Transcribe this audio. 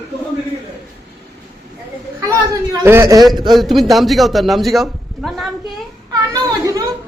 তুমি নাম জিগাও, তার নাম জিগাও। তোমার নাম কি? আমার নাম মজনু।